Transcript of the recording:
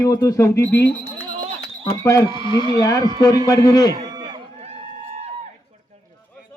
ಮತ್ತು Saudi B. Umpire, ನಿನ್ನ ಯಾರು ಸ್ಕೋರಿಂಗ್ ಮಾಡಿದಿರಿ?